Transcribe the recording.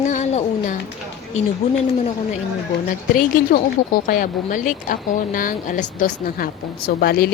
Na alauna, inubo na naman ako na inubo. Nag-trigger yung ubo ko kaya bumalik ako ng 2:00 ng hapon. So, bali.